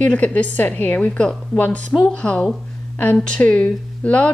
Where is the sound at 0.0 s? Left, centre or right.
Left.